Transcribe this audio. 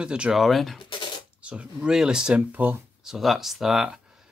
With the drawing, so really simple. So that's that.